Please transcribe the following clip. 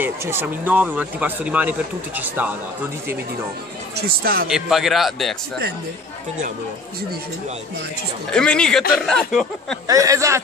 Cioè siamo in 9, un antipasto di mare per tutti ci stava. Non ditemi di no. Ci stava. E pagherà Dexter. Prende. Prendiamolo. Si dice? Vai, ci sto. E Menico è tornato! Esatto.